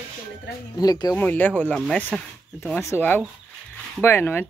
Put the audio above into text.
Le quedó muy lejos la mesa de tomar su agua. Bueno, entonces.